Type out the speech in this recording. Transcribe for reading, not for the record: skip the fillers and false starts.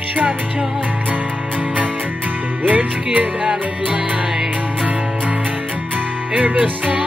Try to talk, the words get out of line. Every song.